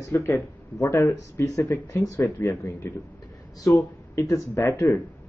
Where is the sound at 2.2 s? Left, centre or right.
Centre.